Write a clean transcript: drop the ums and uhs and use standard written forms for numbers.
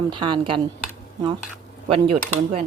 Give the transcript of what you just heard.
ทานกันเนาะวันหยุดค่ะเพื่อนๆ